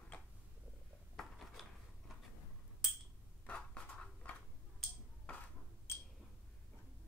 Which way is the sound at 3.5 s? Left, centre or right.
Centre.